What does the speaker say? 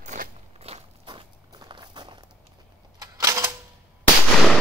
(no speech)